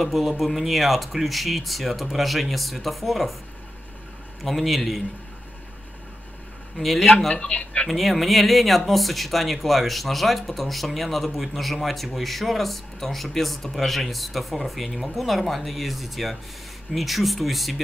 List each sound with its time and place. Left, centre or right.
0.0 s speech: centre
4.4 s speech: centre
6.8 s speech: centre
7.3 s speech: centre
7.9 s speech: centre